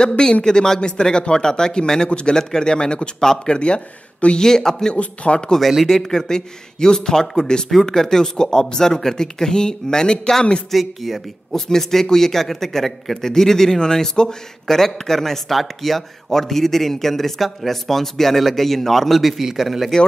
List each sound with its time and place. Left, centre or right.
0.2 s speech: left
2.3 s speech: left
4.4 s speech: centre
4.9 s speech: left
5.9 s speech: centre
10.7 s a woman's voice: centre
11.5 s speech: centre
14.7 s a woman's voice: centre